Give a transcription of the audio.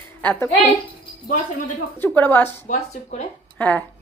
এতক্ষণ এই বসের মধ্যে ঢোক। চুপ করে বস। বস চুপ করে। হ্যাঁ।